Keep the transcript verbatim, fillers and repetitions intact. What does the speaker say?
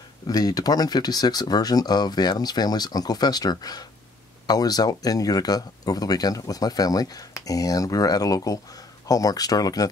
The Department fifty-six version of the Addams Family's Uncle Fester. I was out in Utica over the weekend with my family, and we were at a local Hallmark store looking at